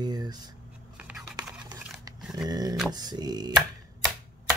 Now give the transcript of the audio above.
Is. Let's see.